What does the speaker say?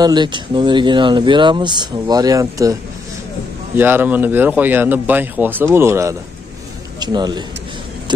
Nomer generalni beramiz. Varianti yarmini berib, qolganini bank qilsa bo'laveradi. Tushunarli.